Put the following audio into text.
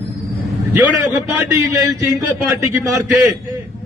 ఎవరైనా ఒక పార్టీకి గెలిచి ఇంకో పార్టీకి మారితే.